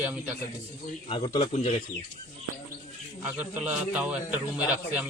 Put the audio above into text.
আমি টাকা দিছি। আগরতলা কোন জায়গায় ছিল? আগরতলা তাও একটা রুমে রাখছি আমি।